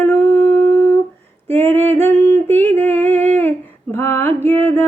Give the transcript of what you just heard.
ತೆರೆದಂತಿದೆ ಭಾಗ್ಯದ.